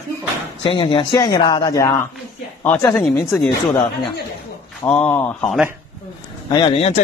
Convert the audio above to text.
行行行，谢谢你了，大姐啊。哦，这是你们自己住的，哦，好嘞。哎呀，人家这。